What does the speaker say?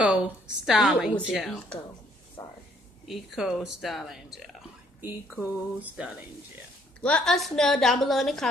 Eco Styling Gel. Eco. Sorry. Eco Styling Gel. Eco Styling Gel. Let us know down below in the comments.